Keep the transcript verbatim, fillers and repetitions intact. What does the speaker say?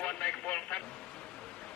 ในขบวนท่าน